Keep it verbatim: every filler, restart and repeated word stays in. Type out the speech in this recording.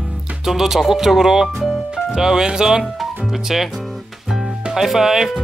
좀 더 적극적으로. 자, 왼손. 그치. 하이파이브.